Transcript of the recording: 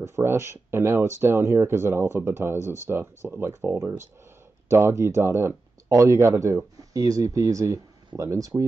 Refresh, and now it's down here because it alphabetizes stuff like folders. Doggy.m. All you got to do, easy peasy, lemon squeezy.